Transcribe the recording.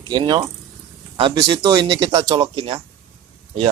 Habis itu ini kita colokin ya. Iya.